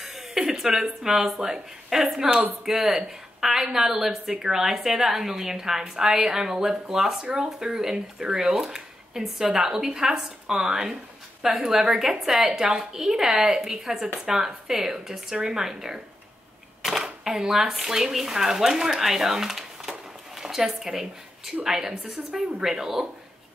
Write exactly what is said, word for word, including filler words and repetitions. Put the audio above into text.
It's what it smells like. It smells good. I'm not a lipstick girl. I say that a million times. I am a lip gloss girl through and through. And so that will be passed on. But whoever gets it, don't eat it because it's not food. Just a reminder. And lastly, we have one more item. Just kidding. Two items. This is by Riddle.